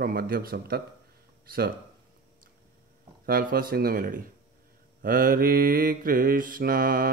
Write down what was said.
From Madhyam Saptak Sa. So I'll first sing the melody. Hare Krishna.